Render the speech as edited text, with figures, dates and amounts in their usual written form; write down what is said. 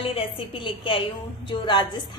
Recipe लेके आई हूँ जो राजस्थान।